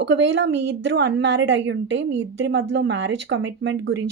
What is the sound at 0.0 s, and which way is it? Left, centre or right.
Speech, right.